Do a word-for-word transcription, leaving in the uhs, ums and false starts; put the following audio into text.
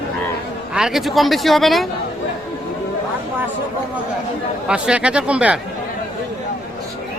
আর কিছু কম বেশি হবে না? পাঁচশো এক হাজার কমবে আর।